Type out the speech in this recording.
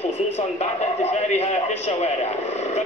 خصوصا بعد انتشارها في الشوارع.